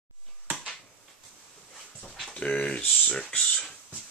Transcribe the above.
Day 6.